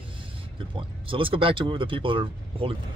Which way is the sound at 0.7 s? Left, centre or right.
Right.